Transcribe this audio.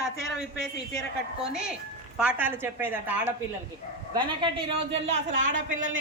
ఆ చీర విప్పేసి ఈ చీర కట్టుకొని పాఠాలు చెప్పేదట ఆడపిల్లలకి. వెనకటి రోజుల్లో అసలు ఆడపిల్లల్ని.